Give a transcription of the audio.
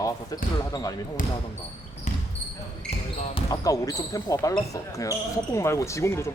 나와서 세트를 하던가 아니면 형 혼자 하던가. 아까 우리 좀 템포가 빨랐어. 그냥 속공 말고 지공도 좀.